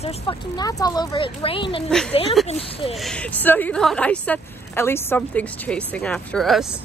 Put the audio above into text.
There's fucking gnats all over. It rained and it's damp and shit. So you know what I said? At least something's chasing after us.